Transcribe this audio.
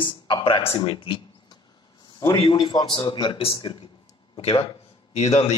Approximately. ஒரு uniform circular disk இருக்கு. ஓகேவா? இதுதான் அந்த.